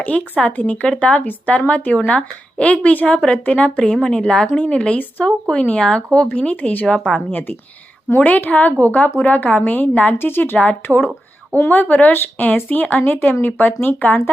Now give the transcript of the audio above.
એક સાથે નીકળતા વિસ્તારમાં તેઓના એકબીજા પ્રત્યેના પ્રેમ અને લાગણીને લઈ સૌ કોઈની આંખો ભીની થઈ જવા પામી હતી. મુડેઠા ગોગાપુરા ગામે નાગજીજી રાઠોડ, ઉંમર વર્ષ 80 અને તેમની પત્ની કાંતા.